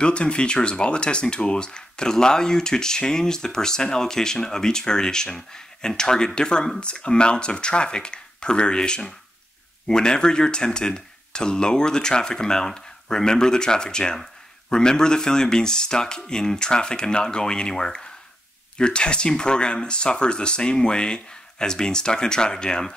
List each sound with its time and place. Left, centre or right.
0.0 s speech: left